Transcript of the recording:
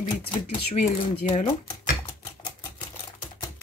بيتبدل شوية اللون ديالو.